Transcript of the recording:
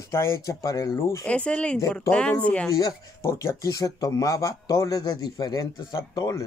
Está hecha para el uso Esa es la de todos los importancia. días, porque aquí se tomaba atole de diferentes atoles.